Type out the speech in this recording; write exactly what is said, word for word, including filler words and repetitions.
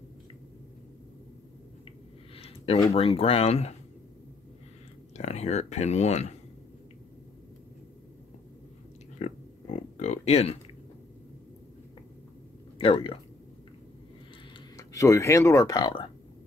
And we'll bring ground down here at pin one. We'll go in. There we go. So we've handled our power.